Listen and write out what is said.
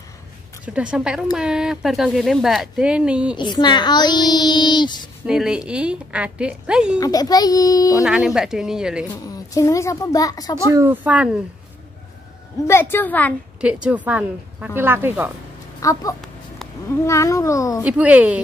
Sudah sampai rumah, bar kanggene Mbak Deni Ismail. Nilii adik bayi. Adik bayi. Ponakane Mbak Deni ya, Le. Jenenge sapa, Mbak? Sapa? Jovan. Mbak Jovan. Dek Jovan, laki-laki kok. Apa nganu lho? Ibuke.